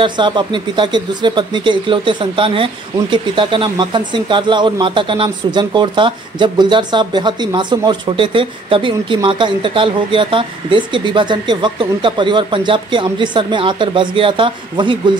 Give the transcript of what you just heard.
साहब अपने पिता के दूसरे पत्नी के इकलौते संतान हैं। उनके पिता का नाम मक्खन सिंह कारला और माता का नाम सुजन कौर था। जब गुलजार साहब बेहद ही मासूम और छोटे थे तभी उनकी मां का इंतकाल हो गया था। देश के विभाजन के वक्त उनका परिवार पंजाब के अमृतसर में आकर बस गया था। वहीं गुलजार।